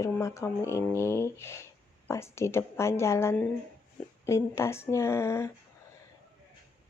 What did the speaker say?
Rumah kami ini pas di depan jalan lintasnya.